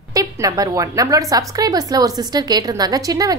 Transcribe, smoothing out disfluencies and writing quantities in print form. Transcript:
tip number 1, நம்மளோட சப்ஸ்கிரைபர்ஸ்ல ஒரு sister கேட்டிருந்தாங்க, சின்ன